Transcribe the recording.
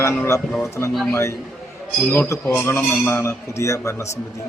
ുള്ള പ്രവർത്തനങ്ങളുമായി മുന്നോട്ട് പോകണമെന്നാണ് പുതിയ ഭരണസമിതി.